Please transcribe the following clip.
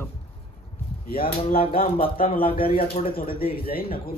या मन लागा, हम बातां में लागा, या थोड़े थोड़े देख जाए ना खोल।